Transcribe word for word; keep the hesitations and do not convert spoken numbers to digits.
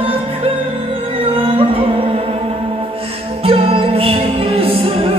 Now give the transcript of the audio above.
Akıyor gökyüzü.